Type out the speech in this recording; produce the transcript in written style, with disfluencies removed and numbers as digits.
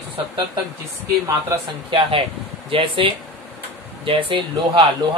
170 तक जिसकी मात्रा संख्या है, जैसे लोहा।